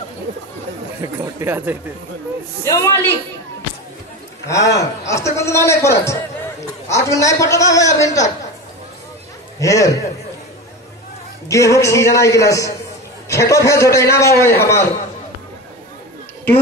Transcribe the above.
ले मालिक। हाँ, आस्ते कुन नाइ लेक परत। आठ नाइ पटाबा होय अभिन तक। हेर, गेहूँक सीजन आइ गिलस। खेतो फे जोतैना बा होय हमार।